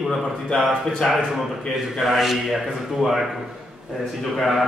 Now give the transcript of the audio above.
Una partita speciale, insomma, perché giocherai a casa tua, ecco. Si gioca.